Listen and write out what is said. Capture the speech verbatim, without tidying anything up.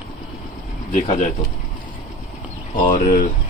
देखा जाए तो। और।